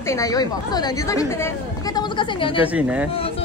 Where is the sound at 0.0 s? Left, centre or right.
Centre.